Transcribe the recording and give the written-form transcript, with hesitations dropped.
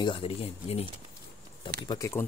Merah tadi kan, yang ni. Tapi pakai.